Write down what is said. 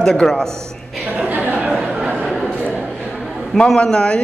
The grass. Mama Nay.